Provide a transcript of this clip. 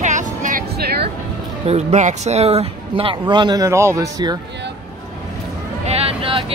Past Max Air. There's Max Air, not running at all this year. Yep. And